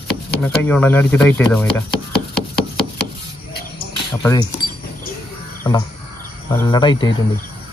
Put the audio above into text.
ഇങ്ങനെ കൈ കൊണ്ട് തന്നെ അടിച്ച് ടൈറ്റ് ചെയ്താൽ മതിട്ടാ. അപ്പതേ കണ്ടോ, നല്ല ടൈറ്റ് ആയിട്ടുണ്ട്.